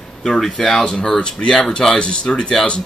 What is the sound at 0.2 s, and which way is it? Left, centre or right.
Speech, centre.